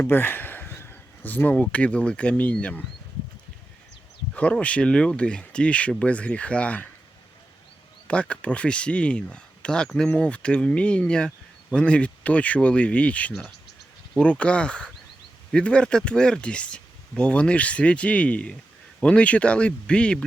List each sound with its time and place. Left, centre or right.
0.0 s speech: left
4.4 s speech: centre
8.0 s speech: centre